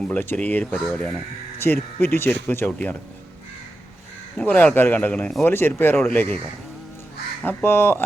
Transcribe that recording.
ചെറിയൊരു പരിപാടിയാണ് ചെരുപ്പ് ടു ചെരുപ്പ് ചവിട്ടി നടക്കുക. ഞാൻ കുറേ ആൾക്കാർ കണ്ടേക്കണ്, ഓലെ ചെരുപ്പ് റോഡിലേക്ക് കയറാം. അപ്പോൾ.